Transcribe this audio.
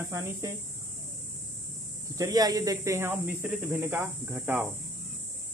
आसानी से। तो चलिए आइए देखते हैं अब मिश्रित भिन्न का घटाव।